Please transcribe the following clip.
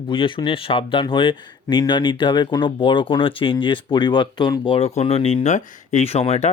বুঝে শুনে সাবধান হয়ে নির্ণয় নিতে হবে। কোনো বড় কোনো চেঞ্জেস, পরিবর্তন, বড় কোনো নির্ণয় এই সময়টা।